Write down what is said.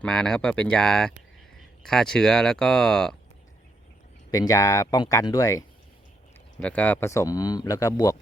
มานะครับว่าเป็นยา ฆ่าเชื้อแล้วก็ เป็นยาป้องกันด้วย แล้วก็ผสมแล้วก็บวก